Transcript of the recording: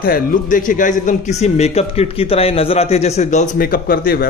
है। लुक देखिए गाइस, एकदम किसी मेकअप किट की तरह ये नजर आती है, जैसे गर्ल्स मेकअप करते हैं।